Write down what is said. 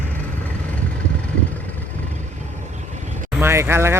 มาอีกคันแล้วครับ